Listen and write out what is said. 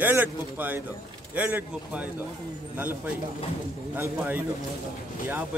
7 8 35, 7 8 35, 40, 45, 50.